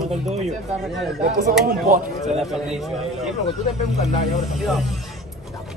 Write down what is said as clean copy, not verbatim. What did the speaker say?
Le puso como un pote. Se desperdicio ahí. Sí, pero tú te pegas un candado y ahora. Cuidado.